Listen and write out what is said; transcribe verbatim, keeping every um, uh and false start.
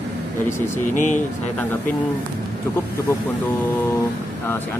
Dari sisi ini saya tanggapin cukup cukup untuk uh, si